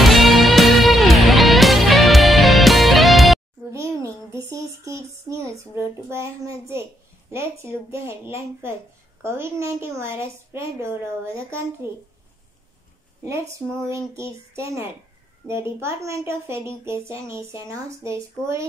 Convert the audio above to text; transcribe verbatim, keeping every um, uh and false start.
Good evening, this is Kids News brought to you by Ahmed Zaid. Let's look the headline first. COVID nineteen virus spread all over the country. Let's move in Kids Channel. The Department of Education is announced the school